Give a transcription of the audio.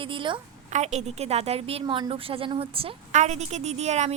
দিল। আর এদিকে দাদার বিয়ের মণ্ডপ সাজানো হচ্ছে। আর এদিকে দিদি আর আমি।